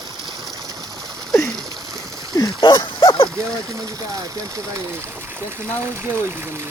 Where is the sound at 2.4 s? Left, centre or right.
Left.